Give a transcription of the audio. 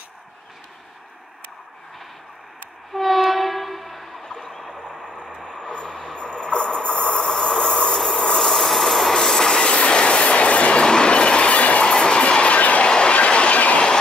(no speech)